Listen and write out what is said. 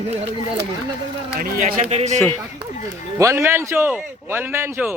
आणि यशाल तरी One man show, one man show.